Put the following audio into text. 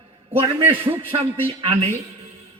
কর্মে সুখ শান্তি আনে।